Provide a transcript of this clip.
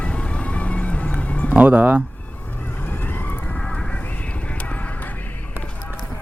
ಹೌದಾ?